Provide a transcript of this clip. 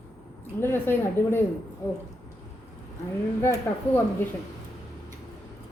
നല്ല രസമായിരുന്നു, അടിപൊളിയായിരുന്നു. ഓ, ഭയങ്കര ടഫ് കോമ്പറ്റീഷൻ.